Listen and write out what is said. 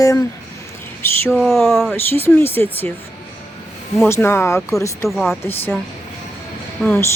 Що 6 місяців можна користуватися.